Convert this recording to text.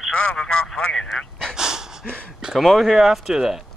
Shut up, it's not funny, dude. Come over here after that.